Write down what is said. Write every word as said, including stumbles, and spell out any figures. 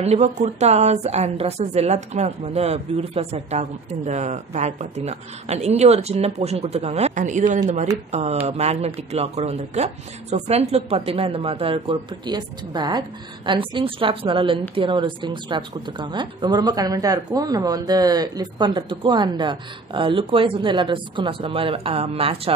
கண்டிப்பாக Gurdas and dresses எல்லாத்துக்குமே எனக்கு வந்து பியூட்டிஃபுல்லாக செட் ஆகும் இந்த பேக் பார்த்தீங்கன்னா. அண்ட் இங்கே ஒரு சின்ன போர்ஷன் கொடுத்துருக்காங்க. அண்ட் இது வந்து இந்த மாதிரி மேக்னெட்டிக் லாக் கூட வந்திருக்கு. So front look பார்த்தீங்கன்னா இந்த மாதிரி தான் இருக்கும். ஒரு prettiest bag. And sling straps நல்லா லென்த்தியான ஒரு ஸ்லிங் ஸ்ட்ராப்ஸ் கொடுத்துருக்காங்க. ரொம்ப ரொம்ப கன்வீனியன்ட்டாக இருக்கும் நம்ம வந்து லிஃப்ட் பண்ணுறதுக்கும். And look wise வந்து எல்லா ட்ரெஸ்ஸுக்கும் நான் சொன்ன மாதிரி மேட்ச்.